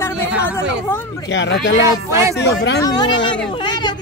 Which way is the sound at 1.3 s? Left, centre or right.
Left.